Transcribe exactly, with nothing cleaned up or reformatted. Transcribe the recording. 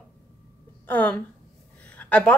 Um, I bought